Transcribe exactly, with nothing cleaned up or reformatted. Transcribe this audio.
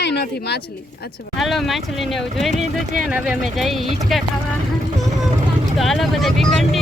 નથી માછલી. અચ્છા. હાલો, માછલીને એવું જોઈ લીધું છે અને હવે અમે જઈએ હિંચકા ખાવા. તો હાલો બધા બી.